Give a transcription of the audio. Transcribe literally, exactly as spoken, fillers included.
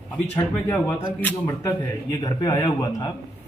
अभी छठ में क्या हुआ था कि जो मृतक है ये घर पे आया हुआ था।